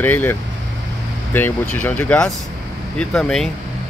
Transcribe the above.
Trailer tem o botijão de gás e também